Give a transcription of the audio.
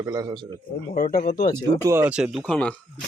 বড়টা কত আছে? দুটো আছে, দুখানা।